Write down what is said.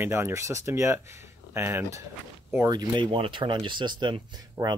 Down your system yet, and or you may want to turn on your system around.